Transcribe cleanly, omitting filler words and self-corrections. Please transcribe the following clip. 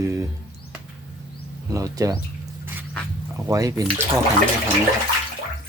เราจะ เอาไว้เป็นพ่อพันธุ์แม่พันธุ์นะครับ